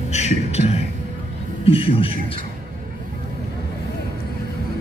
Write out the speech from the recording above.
血债必须要血偿。